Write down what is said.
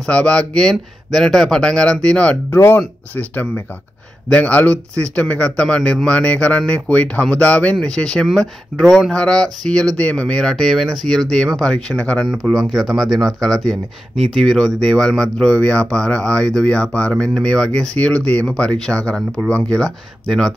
සහභාග්‍යයෙන් දැනට පටන් අරන් තියෙනවා ඩ්‍රෝන් සිස්ටම් එකක්. දැන් අලුත් සිස්ටම් එකක් තමයි නිර්මාණය කරන්නේ කුවයිට් හමුදාවෙන්. විශේෂයෙන්ම ඩ්‍රෝන් හරහා සියලු දේම මේ රටේ වෙන සියලු දේම පරීක්ෂණ කරන්න පුළුවන් කියලා තමයි දැනුවත් කරලා තියෙන්නේ. නීති විරෝධී දේවල්, මත්ද්‍රව්‍ය ව්‍යාපාර, ආයුධ ව්‍යාපාර මෙන්න මේ වගේ සියලු දේම පරීක්ෂා කරන්න පුළුවන් කියලා දැනුවත්.